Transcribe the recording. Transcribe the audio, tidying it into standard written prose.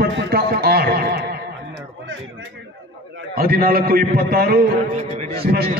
26, 14-26 ಸ್ಪಷ್ಟ.